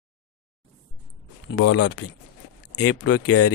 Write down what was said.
Ball arming. A pro.